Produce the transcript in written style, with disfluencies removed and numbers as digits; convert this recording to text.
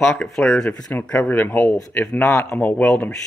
Pocket flares if it's going to cover them holes. If not, I'm going to weld them.